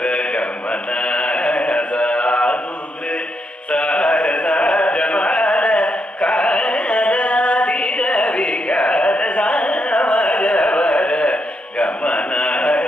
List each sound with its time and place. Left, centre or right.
0.0 s mantra: left
3.7 s carnatic music: left
11.8 s mantra: left